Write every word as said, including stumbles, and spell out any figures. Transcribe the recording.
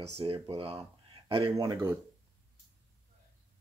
I said, but um, I didn't want to go.